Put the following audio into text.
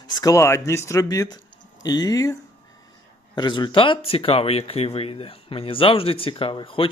Складність робіт і результат цікавий, який вийде. Мені завжди цікавий. Хоч